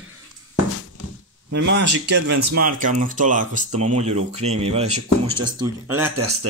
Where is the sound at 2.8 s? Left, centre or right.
Right.